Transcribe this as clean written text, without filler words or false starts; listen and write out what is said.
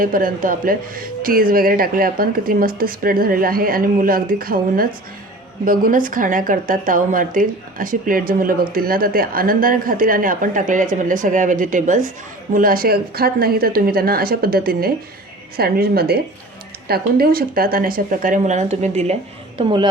पर्यंत आपले चीज वगैरे टाकले आपण, किती मस्त स्प्रेड झालेलं आहे आणि मुलं अगदी खाऊनच बघूनच खाण्याकरता ताव मारतील. अशी प्लेट जर मुलं बघतील ना तर ते आनंदाने खातील. आणि आपण टाकलेल्या याच्यामधल्या सगळ्या व्हेजिटेबल्स मुलं असे खात नाही, तर तुम्ही त्यांना अशा पद्धतीने सँडविचमध्ये टाकून देऊ शकतात. आणि अशा प्रकारे मुलांना तुम्ही दिले तर मुलं.